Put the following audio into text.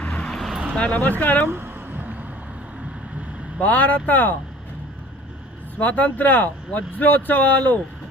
నా నమస్కారం. భారత స్వతంత్ర వజ్రోత్సవాలు.